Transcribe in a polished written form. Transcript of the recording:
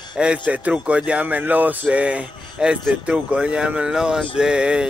Este truco ya me lo sé, este truco ya me lo sé.